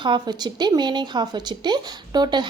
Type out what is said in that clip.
Half வச்சுட்டு மேலே half வச்சுட்டு டோட்டல்.